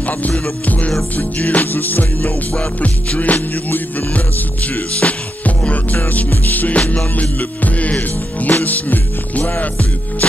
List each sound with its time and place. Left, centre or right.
0.0 s music: left
2.5 s music: centre
5.9 s music: left